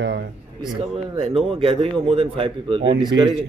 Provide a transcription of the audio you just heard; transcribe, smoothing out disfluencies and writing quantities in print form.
इसका no gathering of more than 5 people. On discouraging.